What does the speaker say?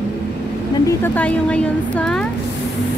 Nandito tayo ngayon sa